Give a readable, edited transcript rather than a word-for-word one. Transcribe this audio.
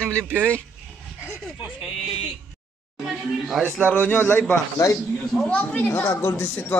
Limpyo eh. Ayos laro nyo, live ba? Live? Ano ka, Golden State.